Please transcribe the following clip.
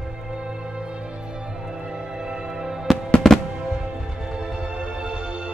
(no speech)